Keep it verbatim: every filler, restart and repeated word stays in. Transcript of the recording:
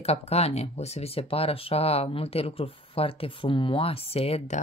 Capcane. O să vi se pară așa multe lucruri foarte frumoase, dar